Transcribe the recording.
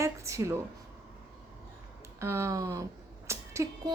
ছিল, ঠিক।